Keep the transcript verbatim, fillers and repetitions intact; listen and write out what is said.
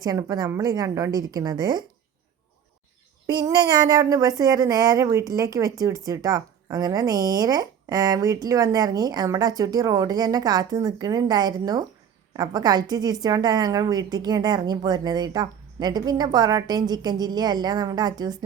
ഇപ്പോൾ നമ്മൾ ഈ കണ്ടുകൊണ്ടിരിക്കുന്നത്. പിന്നെ ഞാൻ അവിടുന്ന് ബസ് കയറി നേരെ വീട്ടിലേക്ക് വെച്ച് പിടിച്ചു കേട്ടോ. അങ്ങനെ നേരെ വീട്ടിൽ വന്നിറങ്ങി. നമ്മുടെ അച്ചൂട്ടി റോഡിൽ തന്നെ കാത്ത് നിൽക്കുന്നുണ്ടായിരുന്നു. അപ്പോൾ കളിച്ച് ചിരിച്ചുകൊണ്ടാണ് ഞങ്ങൾ വീട്ടിലേക്ക് കണ്ട് ഇറങ്ങി പോരുന്നത് കേട്ടോ. എന്നിട്ട് പിന്നെ പൊറോട്ടയും ചിക്കൻ ചില്ലിയും എല്ലാം നമ്മുടെ അച്ചൂസിന്.